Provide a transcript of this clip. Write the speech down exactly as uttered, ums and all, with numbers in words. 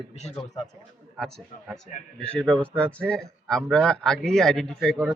বিশেষ ব্যবস্থা আছে কিনা? আছে, আছে, বিশেষ ব্যবস্থা আছে। আমরা আগেই আইডেন্টিফাই করার।